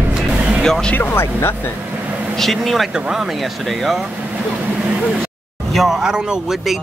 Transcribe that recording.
You all, she don't like nothing. She didn't even like the ramen yesterday, you all. You all, I don't know what they